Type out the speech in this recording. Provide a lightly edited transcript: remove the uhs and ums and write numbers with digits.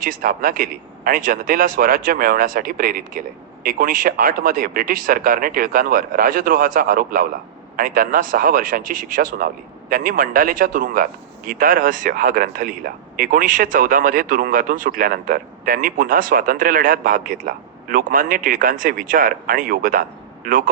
ची स्थापना केली आणि जनतेला स्वराज्य मिळवण्यासाठी प्रेरित केले. 1908 मध्ये ब्रिटिश सरकारने टिळकांवर राजद्रोहाचा आरोप लावला आणि त्यांना 6 वर्षांची शिक्षा सुनावली. त्यांनी मंडालेच्या तुरुंगात गीता रहस्य हा ग्रंथ लिहिला. 1914 मध्ये तुरुंगातून सुटल्यानंतर त्यांनी पुन्हा स्वातंत्र्यलढ्यात भाग घेतला. लोकमान्य टिळकांचे विचार आणि योगदान.